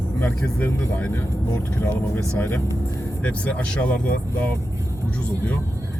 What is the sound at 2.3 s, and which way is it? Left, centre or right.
Speech, left.